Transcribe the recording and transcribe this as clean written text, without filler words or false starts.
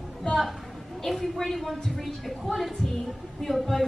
But if we really want to reach equality, we are both.